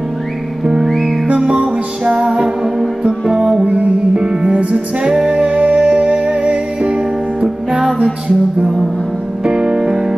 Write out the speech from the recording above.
The more we shout, the more we hesitate. But now that you're gone,